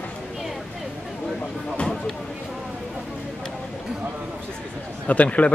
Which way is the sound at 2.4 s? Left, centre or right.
Centre.